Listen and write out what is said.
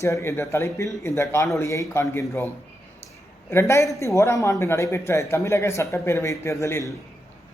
என்ற தலைப்பில் இந்த காணொளியை காண்கின்றோம். 2001ஆம் ஆண்டு நடைபெற்ற தமிழக சட்டப்பேரவைத் தேர்தலில்.